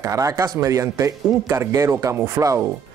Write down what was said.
Caracas mediante un carguero camuflado.